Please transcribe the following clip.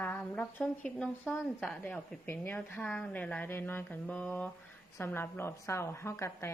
ามรับชมคลิปน้องซ่อนจะได้เอาไปเป็นแนวทางได้หลายได้น้อยกันบ่สำหรับรอบเช้าเฮาก็แต